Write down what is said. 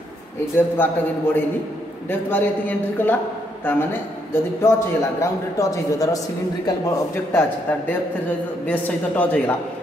ଏଇ ଡେପ୍ଥ ବାରଟାକୁ ଏଠି ବଢ଼େଇଲି, ଡେପ୍ଥ ବାର ଏତିକି ଏଣ୍ଟ୍ରି କଲା। ତା ମାନେ ଯଦି ଟଚ୍ ହେଇଗଲା, ଗ୍ରାଉଣ୍ଡରେ ଟଚ୍ ହେଇଯିବ, ଧର ସିଲିଣ୍ଡ୍ରିକାଲ ଅବଜେକ୍ଟଟା ଅଛି, ତା ଡେପ୍ଥ ବେସ୍ ସହିତ ଟଚ୍ ହେଇଗଲା।